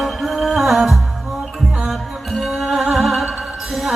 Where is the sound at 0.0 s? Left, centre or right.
Centre.